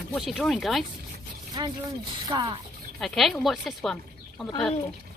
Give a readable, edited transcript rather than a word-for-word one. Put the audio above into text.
What's you drawing, guys? I'm drawing the sky. Okay, and what's this one on the purple?